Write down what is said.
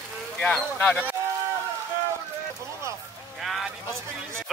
Ja, nou dat... Ja, die was...